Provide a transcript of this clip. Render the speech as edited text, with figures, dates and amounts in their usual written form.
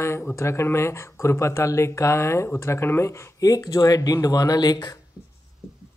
है? उत्तराखंड में है। खुरपाताल लेक कहाँ है? उत्तराखंड में। एक जो है डिंडवाना लेक।